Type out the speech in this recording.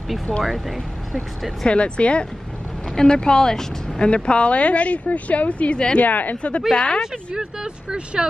Before they fixed it. Okay, let's see it. And they're polished. And they're polished. Ready for show season. Yeah, and so the back. Wait, I should use those for show.